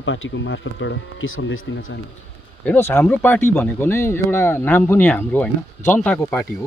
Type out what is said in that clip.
पार्टीको मार्फतबाट के सन्देश दिन चाहनुहुन्छ? हेर्नुहोस्, हाम्रो पार्टी भनेको नै एउटा नाम पनि हाम्रो होइन, जनताको पार्टी हो।